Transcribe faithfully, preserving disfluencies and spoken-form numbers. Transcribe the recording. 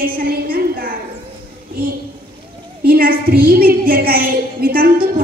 వీరేశలింగం గారు. ఈ- ఈయన స్త్రీ విద్యకై వితంతు.